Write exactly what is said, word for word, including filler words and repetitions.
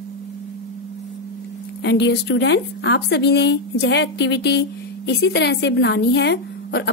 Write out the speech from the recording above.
And dear students, आप सभी ने यह एक्टिविटी इसी तरह से बनानी है और।